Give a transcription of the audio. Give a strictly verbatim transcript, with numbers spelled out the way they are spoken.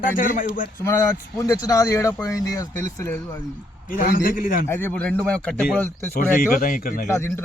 So మన spoon తెచ్చినా అది ఏడపోయింది, అది తెలుస్తలేదు, అది పోయింది. అయితే ఇప్పుడు రెండు మనం కట్టె పొలాలు తెచ్చుకుని ఇట్లా తింటున్నాం.